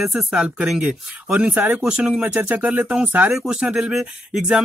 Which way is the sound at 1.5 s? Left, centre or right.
Right.